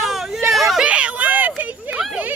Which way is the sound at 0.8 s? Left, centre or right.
Centre.